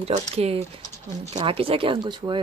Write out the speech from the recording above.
이렇게 아기자기한 거 좋아해요.